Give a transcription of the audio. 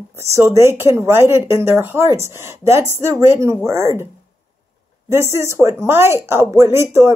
So they can write it in their hearts. That's the written word. This is what my abuelito